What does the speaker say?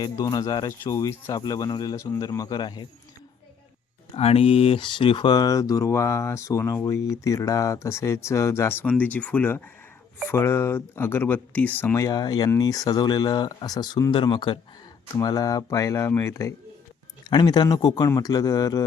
2024चं आपलं बनवलेलं सुंदर मकर आहे. आणि श्रीफळ, दुर्वा, सोनवळी, तिरडा तसेच जास्वंदीची फुलं, फळं, अगरबत्ती, समया यांनी सजवलेलं असं सुंदर मकर तुम्हाला पाहायला मिळत आहे. आणि मित्रांनो, कोकण म्हटलं तर.